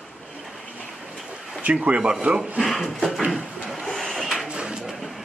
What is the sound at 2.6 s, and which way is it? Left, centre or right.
Speech, centre.